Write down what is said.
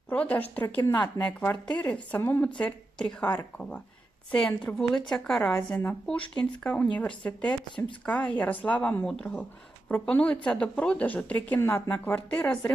Продаж трикімнатної квартири в самому центрі Харкова. Центр, вулиця Каразіна, Пушкінська, університет, Сумська, Ярослава Мудрого. Пропонується до продажу трикімнатна квартира з